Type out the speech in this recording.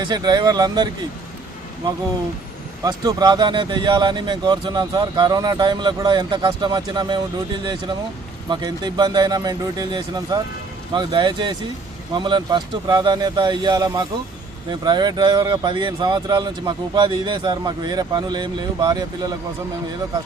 చేసే డ్రైవర్లందరికీ మాకు ఫస్ట్ ప్రాధాన్యత ఇవ్వాలని మేము కోరుతున్నాం సార్. కరోనా టైంలో కూడా ఎంత కష్టం వచ్చినా మేము డ్యూటీలు చేసినాము. మాకు ఎంత ఇబ్బంది అయినా మేము డ్యూటీలు చేసినాం సార్. మాకు దయచేసి మమ్మల్ని ఫస్ట్ ప్రాధాన్యత ఇవ్వాలా మాకు. మేము ప్రైవేట్ డ్రైవర్గా 15 సంవత్సరాల నుంచి మాకు ఉపాధి ఇదే సార్. మాకు వేరే పనులు ఏం లేవు. భార్య పిల్లల కోసం మేము ఏదో.